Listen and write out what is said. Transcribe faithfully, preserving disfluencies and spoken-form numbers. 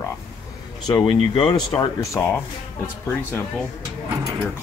Off. So when you go to start your saw, it's pretty simple. Your